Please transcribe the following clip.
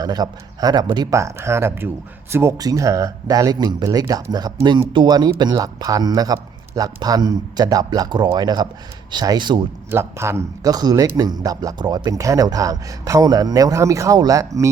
นะครับ5ดับมาที่ 8 5 ดับอยู่ 16 สิงหาได้เลข 1 เป็นเลขดับนะครับ 1 ตัวนี้เป็นหลักพันนะครับ หลักพันจะดับหลักร้อยนะครับ ใช้สูตรหลักพันก็คือเลข 1 ดับหลักร้อยเป็นแค่แนวทาง เท่านั้นแนวทางมีเข้าและมี